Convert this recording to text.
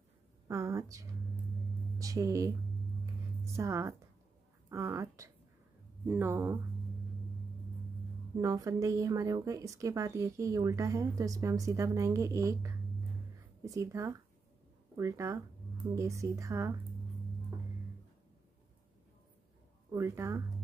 5 6 7 8 9, 9 फंदे ये हमारे हो गए। इसके बाद देखिए ये उल्टा है तो इस पर हम सीधा बनाएंगे, एक सीधा उल्टा, ये सीधा उल्टा।